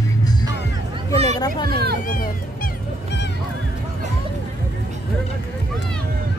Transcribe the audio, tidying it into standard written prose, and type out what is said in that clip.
गेलेग्राफ्रा नै लोगोफोर।